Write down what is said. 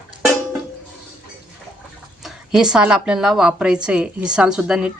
हे साल आपल्याला वापरायचं आहे, हे सालसुद्धा नीट.